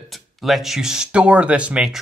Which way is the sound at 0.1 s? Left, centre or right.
Centre.